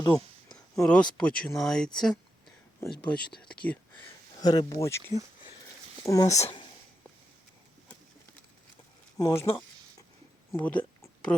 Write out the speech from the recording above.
Розпочинається. Ось бачите, такі грибочки у нас можна буде.